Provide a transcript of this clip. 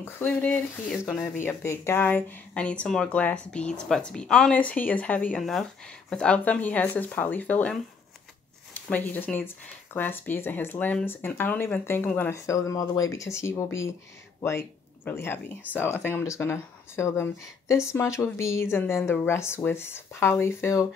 Included, he is going to be a big guy. I need some more glass beads, but to be honest, he is heavy enough without them. He has his polyfill in, but he just needs glass beads in his limbs, and I don't even think I'm going to fill them all the way because he will be like really heavy. So I think I'm just going to fill them this much with beads and then the rest with polyfill.